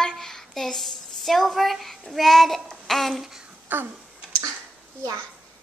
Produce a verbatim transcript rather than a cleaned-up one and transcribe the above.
There's silver, red, and um, yeah.